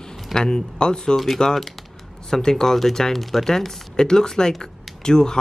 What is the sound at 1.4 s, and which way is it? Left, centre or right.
Speech, centre.